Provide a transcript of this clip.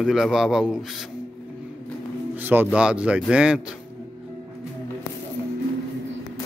Onde levava os soldados aí dentro.